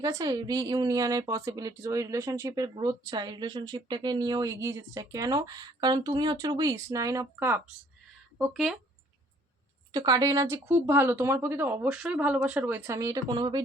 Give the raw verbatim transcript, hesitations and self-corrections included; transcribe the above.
আছে? রিইউনিয়নের পসিবিলিটিস, ওই রিলেশনশিপের গ্রোথ চাই, রিলেশনশিপটাকে নিয়েও এগিয়ে যেতে চায়। কেন? কারণ তুমি হচ্ছে wish, nine of cups, okay? তো কার্ডের এনার্জি খুব ভালো। তোমার প্রতি তো অবশ্যই ভালোবাসা রয়েছে, আমি এটা কোনোভাবেই।